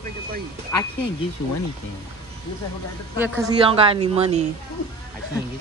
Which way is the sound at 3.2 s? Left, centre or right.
Centre.